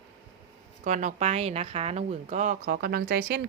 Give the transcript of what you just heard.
ก่อนออกไปนะคะน้องหวึงก็ขอกำลังใจเช่น